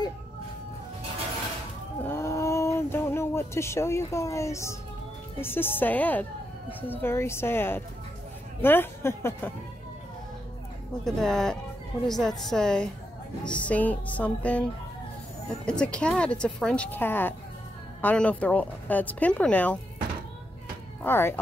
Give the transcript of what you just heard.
I don't know what to show you guys. This is sad. This is very sad. Look at that. What does that say? Saint something. It's a cat. It's a French cat. I don't know if they're all... It's Pimpernel. All right.